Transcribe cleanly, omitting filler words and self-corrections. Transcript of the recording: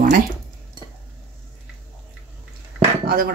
ആണേ. അതും കൂടെ.